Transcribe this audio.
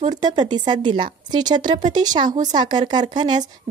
प्रतिसाद दिला. श्री छत्रपती शाहू साखर कारखान्यास.